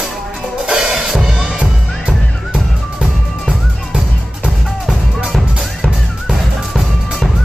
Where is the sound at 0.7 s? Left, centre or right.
Centre.